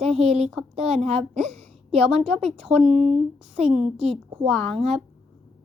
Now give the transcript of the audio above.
เฮลิคอปเตอร์นะครับ เดี๋ยวมันก็ไปชนสิ่งกีดขวางครับ